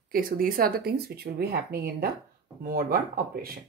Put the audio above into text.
Okay, so these are the things which will be happening in the mode 1 operation.